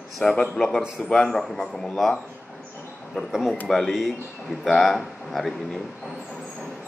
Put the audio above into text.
Sahabat blogger Tuban rahimakumullah, bertemu kembali kita hari ini.